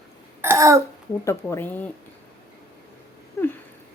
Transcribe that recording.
ஊட்ட போகிறேன்.